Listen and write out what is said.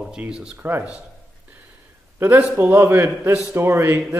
Jesus Christ. Now this, beloved, this story,